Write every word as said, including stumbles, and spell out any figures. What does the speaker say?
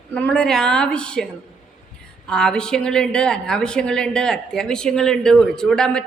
നമ്മളൊരാവശ്യമാണ്. ആവശ്യങ്ങളുണ്ട്, അനാവശ്യങ്ങളുണ്ട്, അത്യാവശ്യങ്ങളുണ്ട്, ഒഴിച്ചുകൂടാൻ.